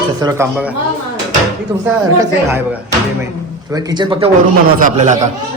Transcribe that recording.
तर सर्व काम बघा, हे तुमचा हरकत आहे. आहे बघा, सेम आहे. किचन फक्त वरून बनवायचं आपल्याला आता.